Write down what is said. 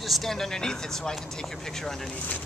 Just stand underneath it so I can take your picture underneath it.